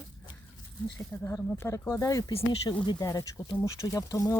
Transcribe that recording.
Ось я так гарно перекладаю пізніше у відеречко, тому що я втомила.